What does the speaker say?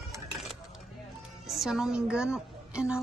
Se eu não me engano, é na